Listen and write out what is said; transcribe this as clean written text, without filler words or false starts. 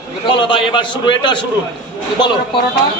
বলো ভাই, এবার শুরু, এটা শুরু, বলো। পরোটা।